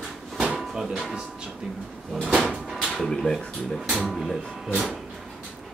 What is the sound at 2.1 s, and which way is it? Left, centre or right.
Sliding door, centre.